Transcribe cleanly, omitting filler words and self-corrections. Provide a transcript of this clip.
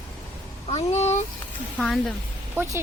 Anne. Efendim. Bu.